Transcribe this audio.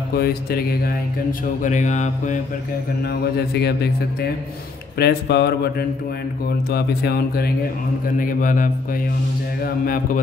आपको इस तरीके का आइकन शो करेगा। आपको यहाँ पर क्या करना होगा, जैसे कि आप देख सकते हैं press power button to end call, तो आप इसे ऑन करेंगे। ऑन करने के बाद आपका ये ऑन हो जाएगा। अब मैं आपको